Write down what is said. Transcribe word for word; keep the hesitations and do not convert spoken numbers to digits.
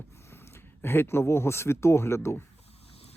геть нового світогляду.